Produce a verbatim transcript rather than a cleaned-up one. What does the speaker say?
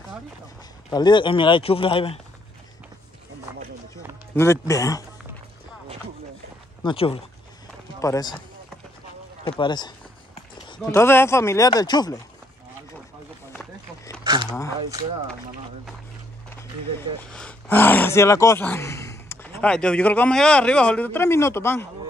La líder, eh, mira, hay chufles ahí, ve. No le, ve. No chufle. ¿Qué parece? ¿Qué parece? Entonces es familiar del chufle. Ajá. Ay, así es la cosa. Ay, Dios, yo creo que vamos a llegar arriba, Jolito. Tres minutos, van.